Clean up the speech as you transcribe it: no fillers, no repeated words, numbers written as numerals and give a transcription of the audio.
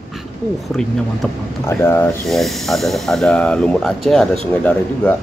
Ringnya mantap-mantap. Ada sungai, ada lumut Aceh, ada Sungai Dareh juga.